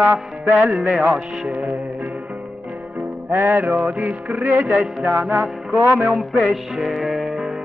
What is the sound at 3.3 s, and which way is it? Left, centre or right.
Music, right.